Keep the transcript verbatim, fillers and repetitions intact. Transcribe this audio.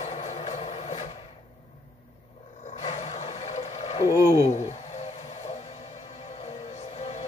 Ooh.